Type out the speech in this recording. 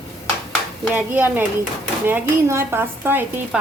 Maggi আর Maggi, Maggi নয় pasta, এতেই।